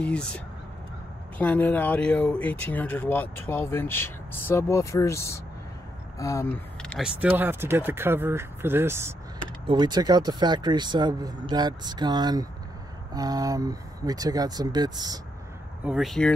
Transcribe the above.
These Planet Audio 1800 watt 12-inch subwoofers. I still have to get the cover for this, but we took out the factory sub, that's gone. We took out some bits over here.